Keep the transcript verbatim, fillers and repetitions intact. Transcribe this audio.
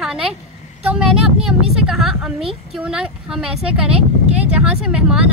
खाना है। तो मैंने अपनी अम्मी से कहा, अम्मी क्यों ना हम ऐसे करें कि जहाँ से मेहमान।